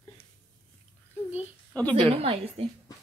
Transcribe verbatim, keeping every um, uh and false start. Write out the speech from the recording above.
Adu bere. Nu mai este.